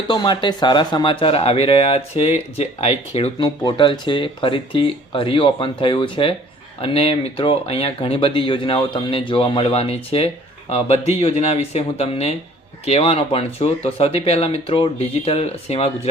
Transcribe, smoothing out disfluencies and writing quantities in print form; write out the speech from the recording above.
ખેડૂતો માટે સારા સમાચાર આવી રહ્યા છે. જે આઈ ખેડૂતનું પોર્ટલ છે, ફરીથી રીઓપન થયું છે અને મિત્રો, અહીંયા ઘણી બધી યોજનાઓ તમને જોવા મળવાની છે. બધી યોજના વિશે હું તમને કહેવાનો પણ છું. તો સૌથી પહેલાં મિત્રો, ડિજિટલ સેવા ગુજરાત.